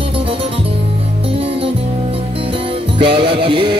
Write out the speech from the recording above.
Cada quien.